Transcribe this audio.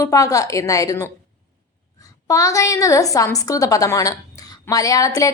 പാക എന്നായിരുന്നു. പാക എന്നത് സംസ്കൃത പദമാണ്. മലയാളത്തിലെ.